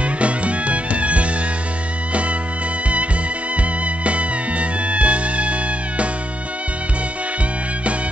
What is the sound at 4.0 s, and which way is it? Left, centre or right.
Music, right.